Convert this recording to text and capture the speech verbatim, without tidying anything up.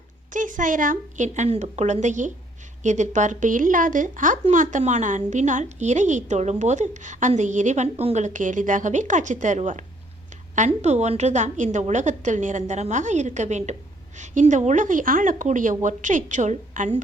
ஜெய் சாய்ராம். என் அன்பு குழந்தையே, எதிர்பார்ப்பு இல்லாது ஆத்மார்த்தமான அன்பினால் இறையை தொழும்போது அந்த இறைவன் உங்களுக்கு எளிதாகவே காட்சி தருவார். அன்பு ஒன்றுதான் இந்த உலகத்தில் நிரந்தரமாக இருக்க வேண்டும். இந்த உலகை ஆளக்கூடிய ஒற்றை சொல் அன்பு.